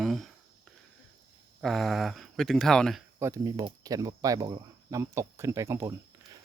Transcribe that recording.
ห้วยตึงเท่านะ ก็จะมีบอกเขียนบอกป้ายบอกว่าน้ำตกขึ้นไปข้างบน